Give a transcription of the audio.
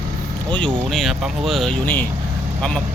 โอ้อยู่นี่ครับปั๊ม power อยู่นี่ปั๊ม